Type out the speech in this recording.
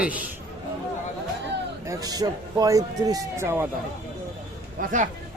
135 চাওয়া দাম।